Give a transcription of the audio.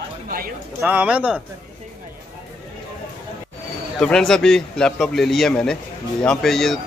हाँ मैं था। तो फ्रेंड्स अभी लैपटॉप ले लिया मैंने यहाँ पे। ये।